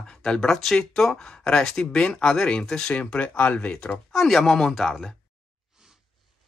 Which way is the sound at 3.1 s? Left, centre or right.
Left.